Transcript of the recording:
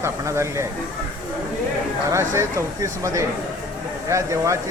स्थापना झालेली आहे. 1234मध्ये या देवाची.